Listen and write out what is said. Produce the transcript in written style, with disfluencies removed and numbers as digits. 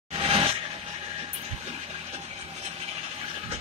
(no speech)